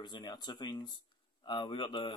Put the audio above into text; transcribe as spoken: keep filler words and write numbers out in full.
In our tippings. Uh, we got the